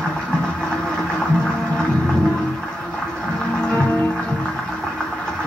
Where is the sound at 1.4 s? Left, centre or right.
Centre.